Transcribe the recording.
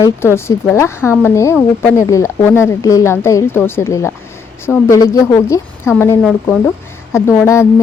Night ತೋರಿಸಿದ್ವಲ್ಲ, ಆ ಮನೆ open ಇರಲಿಲ್ಲ, ಓನರ್ ಇರಲಿಲ್ಲ ಅಂತ ಹೇಳಿ ತೋರಿಸಿರ್ಲಿಲ್ಲ. ಸೊ ಬೆಳಿಗ್ಗೆ ಹೋಗಿ ಆ ಮನೆ ನೋಡಿಕೊಂಡು ಅದು ನೋಡಾದ್ಮೇಲೆ.